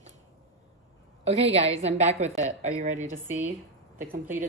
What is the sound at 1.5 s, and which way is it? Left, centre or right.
A woman's voice, right.